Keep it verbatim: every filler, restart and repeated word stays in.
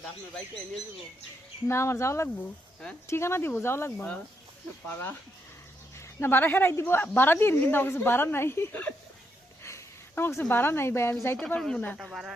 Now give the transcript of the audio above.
আপনার বাইকে নিয়ে যাবো? না, আমার যাওয়া লাগবো। হ্যাঁ? ঠিকানা দিব, যাওয়া লাগবো আমার। পাড়া। না, ভাড়া হেরাই দিব, ভাড়া দিন, কিন্তু আমার কাছে ভাড়া নাই, আমার কাছে ভাড়া নাই ভাই, আমি যাইতে পারবো না।